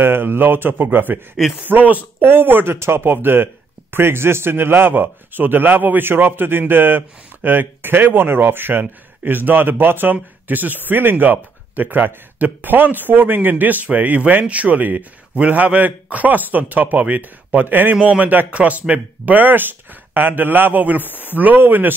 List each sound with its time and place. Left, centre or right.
0.0 s a man's voice: right
21.0 s speech: left
21.4 s speech: right